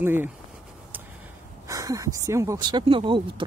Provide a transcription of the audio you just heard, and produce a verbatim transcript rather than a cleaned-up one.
Всем волшебного утра.